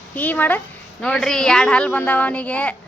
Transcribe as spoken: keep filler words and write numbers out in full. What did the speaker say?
ಹೀ ಮಾಡ ನೋಡ್ರಿ, ಎರಡು ಹಲ್ ಬಂದಾವ ಅವನಿಗೆ.